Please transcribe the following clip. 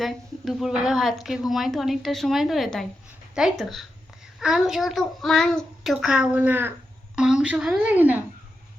দুপুরবেলা ভাত খেয়ে ঘুমাই তো অনেকটা সময় ধরে, তাই তাই তো। আমি শুধু মাংস খাবো না। মাংস ভালো লাগে না?